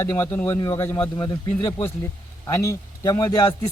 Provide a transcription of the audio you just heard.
माध्यमातून, वन विभागाच्या माध्यमातून पिंजरे पोचले आणि त्यामध्ये आज